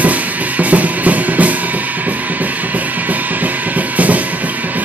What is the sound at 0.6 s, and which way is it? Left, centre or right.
Music, right.